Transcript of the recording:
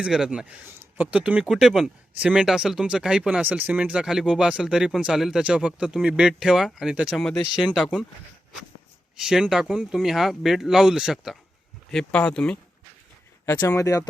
गरज नाही. फक्त तुम्ही कुठे पण सिमेंट असेल तुमचं, काही पण असेल, सिमेंटचा खाली गोबा असेल तरी पण चालेल. त्याच्यावर फक्त तुम्ही बेड ठेवा आणि त्याच्यामध्ये शेण टाकून तुम्ही हा बेड लावू शकता. हे पहा तुम्ही याच्यामध्ये आता.